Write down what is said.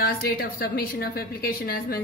Last date of submission of application as mentioned.